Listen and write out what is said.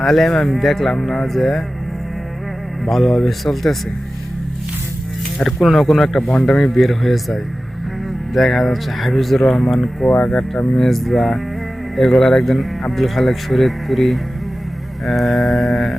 আলেম আমি দেখলাম না যে ভালোভাবে চলতেছে। আর কোনো না কোনো একটা ভণ্ডামি বের হয়ে যায়। দেখা যাচ্ছে হাফিজুর রহমান, কুয়াকাটা, মেজবা, এগুলার একদিন আব্দুল খালেক শরীয়তপুরি,